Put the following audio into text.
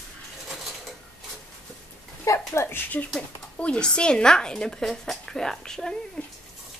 Yep, let's just make... Oh, you're seeing that in a perfect reaction.